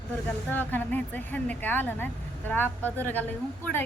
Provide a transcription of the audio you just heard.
दुर्गाला दवाखान्यात न्यायचं, ह्यांनी काय आलं नाही, तर आप्पा दुर्गाला घेऊन पुढे.